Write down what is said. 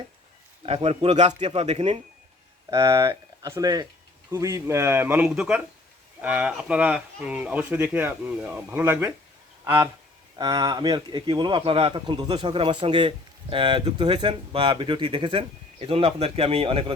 একবার পুরো গাছটি আপনারা দেখে নিন। আসলে খুবই মনোমুগ্ধকর। আপনারা অবশ্যই দেখে ভালো লাগবে। আর আমি আর কি বলবো, আপনারা এতক্ষণ ধৈর্য সহকারে আমার সঙ্গে যুক্ত হয়েছেন বা ভিডিওটি দেখেছেন, এজন্য আপনাদেরকে আমি অনেক অনেক।